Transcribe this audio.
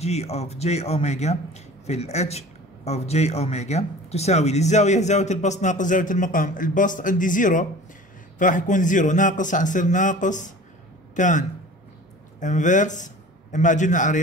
G of j omega في ال H of j omega تساوي للزاويه زاوية البسط ناقص زاوية المقام. البسط عندي zero، فراح يكون zero ناقص، راح يصير ناقص tan inverse imaginary.